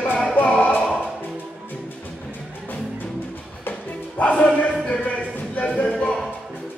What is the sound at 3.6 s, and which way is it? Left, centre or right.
Music, left.